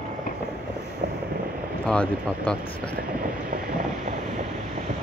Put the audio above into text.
Hadi patlat be.